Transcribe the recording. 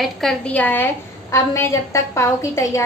Add कर दिया है। अब मैं जब तक पाव की तैयारी।